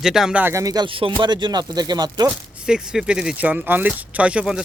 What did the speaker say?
যেটা আমরা আগামীকাল সোমবারের জন্য আপনাদেরকে মাত্র 650-তে দিচ্ছি, অনলি 650।